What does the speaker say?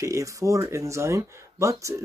4 enzyme, but